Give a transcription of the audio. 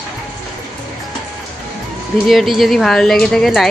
ভিডিওটি যদি ভালো লেগে থাকে লাইক।